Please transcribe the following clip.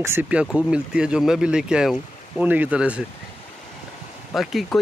सीपियाँ खूब मिलती है, जो मैं भी लेके आया हूँ उन्हीं की तरह से। बाकी कोई।